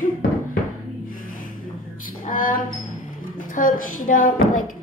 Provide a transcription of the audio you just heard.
Hope she don't like.